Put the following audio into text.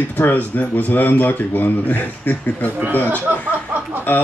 President was the unlucky one of the bunch.